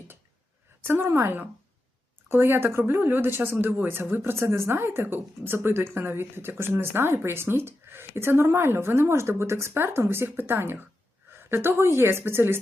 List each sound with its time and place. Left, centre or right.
0.8 s speech: right